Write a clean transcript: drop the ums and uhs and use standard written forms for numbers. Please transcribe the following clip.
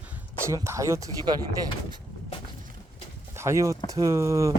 지금 다이어트 기간인데 다이어트.